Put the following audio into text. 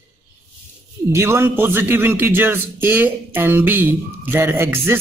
Given positive integers a and b, there exists